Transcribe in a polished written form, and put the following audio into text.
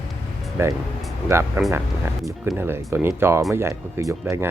แบ่งรับน้ำหนักนะฮะยกขึ้นได้เลย ตัวนี้จอไม่ใหญ่ก็คือยกได้ง่าย